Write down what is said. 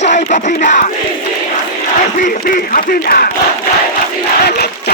Hasina, Hasina.